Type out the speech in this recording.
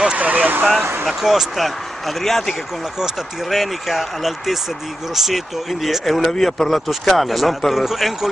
Nostra realtà, la costa adriatica con la costa tirrenica all'altezza di Grosseto. Quindi è una via per la Toscana, esatto, non per... È un